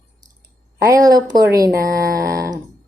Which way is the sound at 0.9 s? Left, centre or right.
Centre.